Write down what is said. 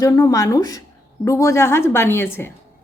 জন্য মানুষ ডুবোজাহাজ বানিয়েছে।